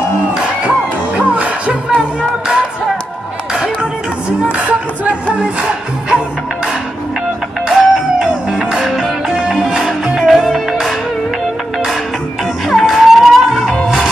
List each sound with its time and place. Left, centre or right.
0.3 s music: centre
4.4 s music: right; by 10.9 s centre
12.6 s music: centre